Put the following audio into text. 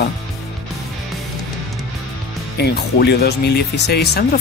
En julio de 2016, Sandro